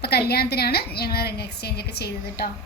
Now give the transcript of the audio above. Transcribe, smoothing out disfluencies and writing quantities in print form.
അപ്പോൾ കല്യാണത്തിനാണ് ഞങ്ങൾ ring exchange ഒക്കെ ചെയ്തത് കേട്ടോ.